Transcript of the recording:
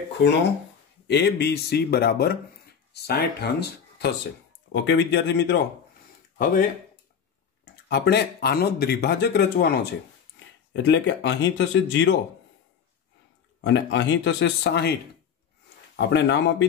ખૂણો ABC બરાબર 60 અંશ થશે. ઓકે વિદ્યાર્થી મિત્રો, હવે આપણે આનો દ્વિભાજક રચવાનો છે, એટલે કે અહીં થશે 0 અને અહીં થશે 60. આપણે નામ આપી.